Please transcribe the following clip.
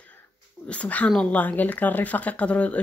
سبحان الله، قال لك الرفاق يقدروا.